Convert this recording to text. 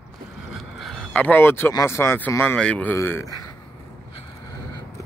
I probably took my son to my neighborhood.